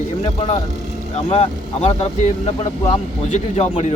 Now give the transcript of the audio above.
એમને પણ અમારા તરફથી એમને પણ આમ પોઝિટિવ જવાબ મળી રહ્યો.